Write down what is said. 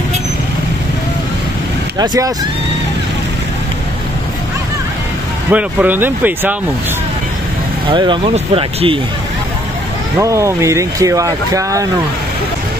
Gracias. Bueno, ¿por dónde empezamos? A ver, vámonos por aquí. No, miren qué bacano.